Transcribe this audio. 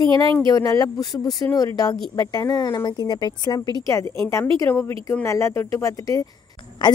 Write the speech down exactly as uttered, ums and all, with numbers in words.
பார்த்தீங்கன்னா இங்கே ஒரு நல்லா புசு புசுன்னு ஒரு டாகி. பட் ஆனால் நமக்கு இந்த பெட்ஸ்லாம் பிடிக்காது. என் தம்பிக்கு ரொம்ப பிடிக்கும். நல்லா தொட்டு பார்த்துட்டு. அது.